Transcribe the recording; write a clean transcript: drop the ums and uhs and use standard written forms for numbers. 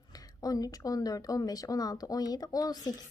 13, 14, 15, 16, 17, 18.